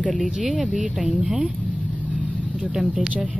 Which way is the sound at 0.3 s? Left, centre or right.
Centre.